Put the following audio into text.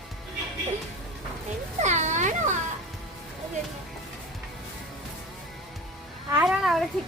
എന്താണോ? ആരാണ് അവിടെ?